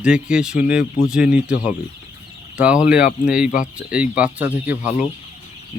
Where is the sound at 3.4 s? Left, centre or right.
Left.